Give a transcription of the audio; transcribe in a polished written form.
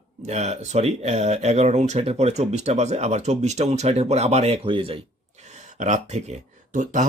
Sorry, 11টা 59-এর পরে 24টা বাজে, আবার 24টা 59-এর পরে আবার এক হয়ে যায় রাত থেকে। তো।